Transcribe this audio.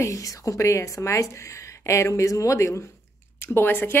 Só comprei essa, mas era o mesmo modelo. Bom, essa aqui